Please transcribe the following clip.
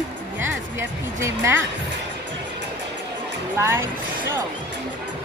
Yes, we have PJ Masks live show.